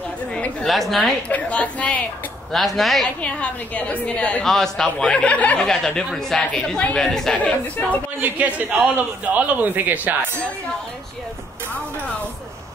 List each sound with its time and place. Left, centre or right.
0.3 s a woman's voice: centre
0.7 s a woman's voice: centre
1.3 s a woman's voice: centre
2.5 s a woman's voice: centre
3.2 s a woman's voice: centre
4.5 s a woman's voice: centre
8.2 s a man's voice: centre